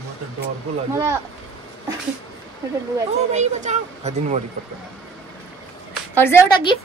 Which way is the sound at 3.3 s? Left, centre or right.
Right.